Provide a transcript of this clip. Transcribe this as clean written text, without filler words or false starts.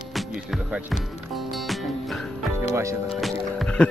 Если захотим. Если Вася захотел.